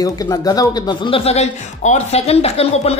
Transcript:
देखो कितना गजब, कितना सुंदर सा गाइस। और सेकंड ढक्कन को ओपन।